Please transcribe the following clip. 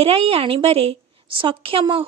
ଫେରାଇ ଆଣିବାରେ ସକ୍ଷମ।